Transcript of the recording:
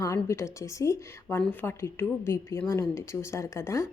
Heart beat వచ్చేసి 142 BPM అని ఉంది, చూసారు కదా.